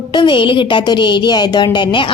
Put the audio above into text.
ഒട്ടും വെയിൽ കിട്ടാത്തൊരു ഏരിയ ആയതുകൊണ്ട് തന്നെ.